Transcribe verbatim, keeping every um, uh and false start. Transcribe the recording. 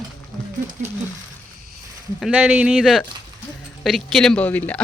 എന്തായാലും ഇനി ഇത് ഒരിക്കലും പോവില്ല.